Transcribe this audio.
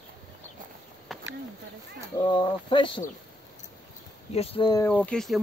Interesant. Fesul este o chestie.